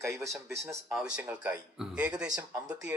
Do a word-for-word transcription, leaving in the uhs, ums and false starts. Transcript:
കൈവശം ബിസിനസ് ആവശ്യങ്ങൾക്കായി ഏകദേശം അമ്പത്തിയേഴ്.